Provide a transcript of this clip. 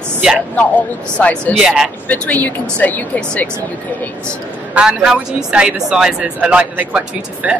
Yeah. Not all the sizes. Yeah. Between, you can say UK 6 and UK 8. And how would you say the sizes are like? Are they quite true to fit?